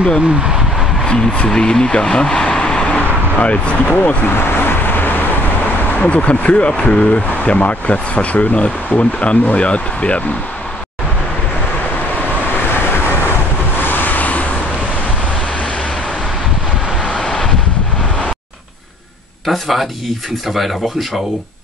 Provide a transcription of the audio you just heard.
Kindern dies weniger als die Großen. Und so kann peu à peu der Marktplatz verschönert und erneuert werden. Das war die Finsterwalder Wochenschau.